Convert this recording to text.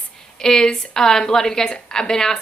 Is a lot of you guys have been asking.